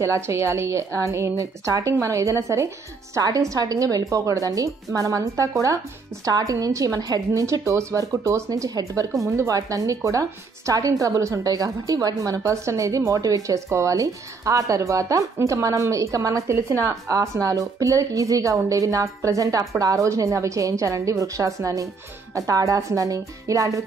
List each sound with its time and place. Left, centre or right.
0.0 s a woman's voice: right